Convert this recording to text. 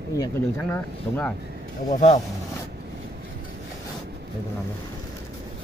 Cái nhà coi chừng sắn đó, đúng rồi. Đúng rồi phải không? Để tôi làm luôn.